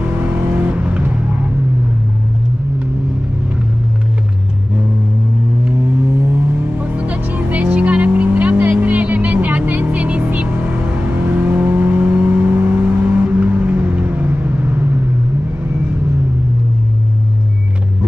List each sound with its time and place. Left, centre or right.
0.0 s vehicle: right
7.0 s vehicle: right